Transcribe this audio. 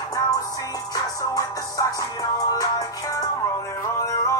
Now I see you dresser with the socks you don't like. And I'm rolling, rolling, rolling.